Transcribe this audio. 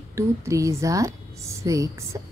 2 3s are 6.